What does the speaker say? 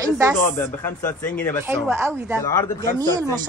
بس. ب 95 جنيه بس. حلو قوي ده. العرض ب جميل ما شاء.